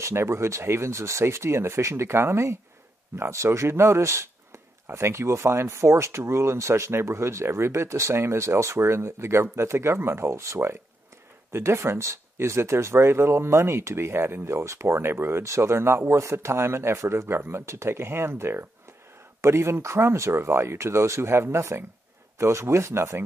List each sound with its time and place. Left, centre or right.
0.0 s a man's voice: right